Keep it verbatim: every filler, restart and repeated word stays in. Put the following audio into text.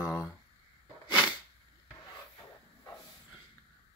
No.